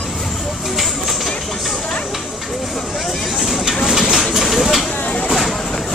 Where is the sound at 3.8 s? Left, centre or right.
Centre.